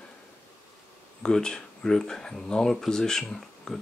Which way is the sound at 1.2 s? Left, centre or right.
Centre.